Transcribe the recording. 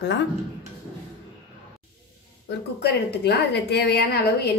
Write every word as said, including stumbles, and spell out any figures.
ஒரு குக்கர் எடுத்துக்கலாம். அதில் தேவையான அளவு எண்ணெய்.